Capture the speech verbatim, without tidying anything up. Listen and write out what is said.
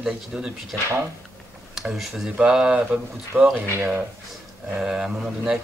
De l'aïkido depuis quatre ans. Euh, je faisais pas, pas beaucoup de sport et euh, euh, à un moment donné, avec